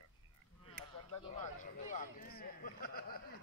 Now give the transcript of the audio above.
Ha guardato male, dove va questo?